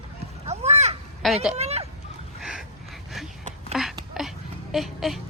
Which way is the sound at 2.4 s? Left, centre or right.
Centre.